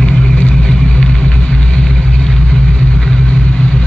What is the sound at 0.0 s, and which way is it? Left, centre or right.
Vehicle, left.